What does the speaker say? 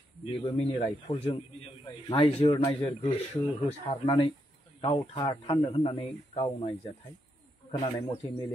बेबो मिनि राइफलजों नायजोर नायजोर गोसो होसारनानै गावथारथारनो होननानै गावनाय जाथाय। खोनानाय मथे।